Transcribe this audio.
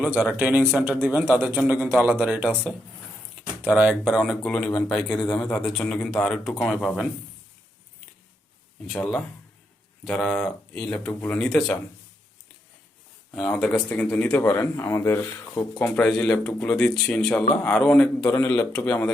যারা training centre দিবেন তাদের জন্য কিন্তু আলাদা রেট আছে। তারা একবারে অনেকগুলো নেবেন পাইকারি দামে, তাদের জন্য কিন্তু আরও একটু কমে পাবেন ইনশাল্লাহ। যারা এই ল্যাপটপগুলো নিতে চান আমাদের কাছ থেকে কিন্তু নিতে পারেন। আমাদের খুব কম প্রাইজে ল্যাপটপগুলো দিচ্ছি ইনশাল্লাহ। আরও অনেক ধরনের ল্যাপটপই আমাদের।